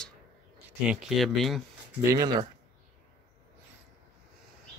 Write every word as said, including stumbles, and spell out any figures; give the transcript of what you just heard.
Que tem aqui é bem, bem menor.